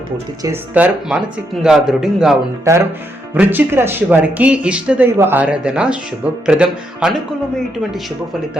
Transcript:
పూర్తి చేస్తారు. మానసికంగా దృఢంగా ఉంటారు. వృశ్చిక రాశి వారికి ఇష్టదైవ ఆరాధన శుభప్రదం. అనుకూలమైనటువంటి శుభ ఫలితాలు.